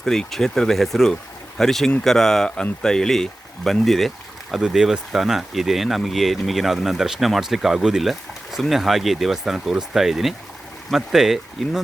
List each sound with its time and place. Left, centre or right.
0.0 s speech: centre